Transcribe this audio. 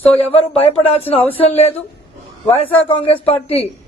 So ఎవరు భయపడాల్సిన అవసరం లేదు. వైఎస్ఆర్ కాంగ్రెస్ పార్టీ.